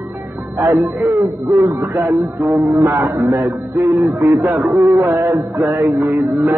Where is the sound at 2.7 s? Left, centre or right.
Right.